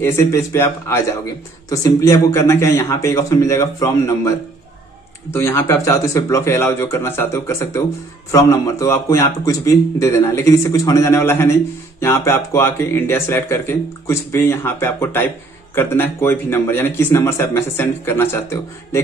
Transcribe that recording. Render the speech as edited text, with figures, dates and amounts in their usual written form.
ऐसे पेज पे आप आ जाओगे। तो सिंपली आपको करना क्या है, यहाँ पे एक ऑप्शन मिल जाएगा फ्रॉम नंबर। तो यहाँ पे आप चाहो तो इसे ब्लॉक या अलाउ जो करना चाहते हो कर सकते हो। फ्रॉम नंबर तो आपको यहाँ पे कुछ भी दे देना है, लेकिन इससे कुछ होने जाने वाला है नहीं। यहाँ पे आपको आके इंडिया सेलेक्ट करके कुछ भी यहाँ पे आपको टाइप कर देना है, कोई भी नंबर, यानी किस नंबर से आप मैसेज सेंड करना चाहते हो। लेकिन